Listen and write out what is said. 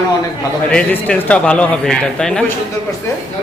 অনেক ভালো। রেজিস্ট্যান্সটা ভালো হবে এটা, তাই না? খুবই সুন্দর করছে।